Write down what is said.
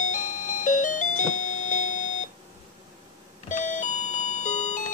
(no speech)